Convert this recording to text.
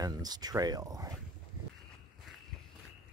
Trail.